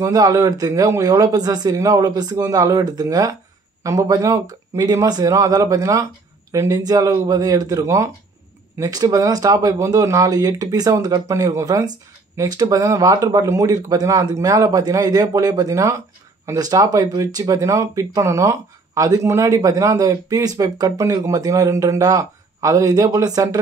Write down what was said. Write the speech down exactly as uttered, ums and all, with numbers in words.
வந்து அளவு எடுத்துங்க. உங்களுக்கு எவ்வளோ பெருசாக செய்கிறீங்களோ அவ்வளோ பெருசுக்கு வந்து அளவு எடுத்துங்க. நம்ம பார்த்தீங்கன்னா மீடியமாக செய்கிறோம், அதால் பார்த்தீங்கன்னா ரெண்டு இன்ச்சு அளவுக்கு பார்த்தீங்கன்னா எடுத்துருக்கோம். நெக்ஸ்ட்டு பார்த்தீங்கன்னா ஸ்டாப் பைப் வந்து ஒரு நாலு எட்டு பீஸாக வந்து கட் பண்ணியிருக்கோம் ஃப்ரெண்ட்ஸ். நெக்ஸ்ட்டு பார்த்தீங்கன்னா வாட்டர் பாட்டில் மூடி இருக்குது பார்த்தீங்கன்னா, அதுக்கு மேலே பார்த்தீங்கன்னா இதே போலேயே பார்த்தீங்கன்னா அந்த ஸ்டாப் பைப் வச்சு பார்த்தீங்கன்னா ஃபிட் பண்ணணும். அதுக்கு முன்னாடி பார்த்தீங்கன்னா அந்த PVC pipe cut பண்ணியிருக்கோம் பார்த்தீங்கன்னா ரெண்டு ரெண்டாக, அதில் இதே போல் சென்டர்.